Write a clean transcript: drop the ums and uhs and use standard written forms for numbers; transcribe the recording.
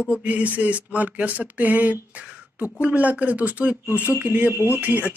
को भी इसे इस्तेमाल कर सकते हैं। तो कुल मिलाकर दोस्तों पुरुषों के लिए बहुत ही।